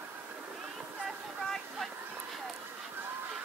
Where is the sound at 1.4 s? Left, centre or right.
Centre.